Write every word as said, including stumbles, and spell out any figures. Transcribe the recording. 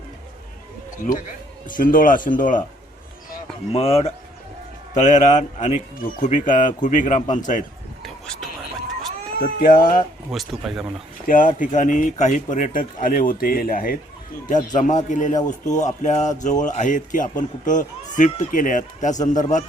Low Shindola Shindola mud, तळेरान आणि खुबी का खुबी ग्रामपंचायत. तर त्या वस्तू पाहिजे मला. त्या ठिकाणी काही पर्यटक आले होते आहेत. त्या जमा केलेल्या वस्तू आपल्या जवळ आहेत की आपण कुठं शिफ्ट केल्या आहेत, त्या संदर्भात.